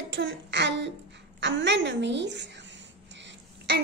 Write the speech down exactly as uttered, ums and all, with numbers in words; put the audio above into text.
Anemones.